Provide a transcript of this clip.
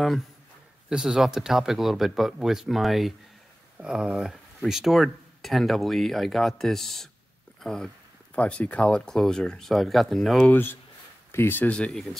This is off the topic a little bit, but with my restored 10EE, I got this 5C collet closer. So I've got the nose pieces that you can